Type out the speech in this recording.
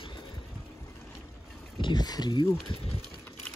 Que frio.